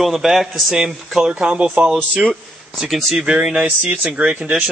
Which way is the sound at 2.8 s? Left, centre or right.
Centre.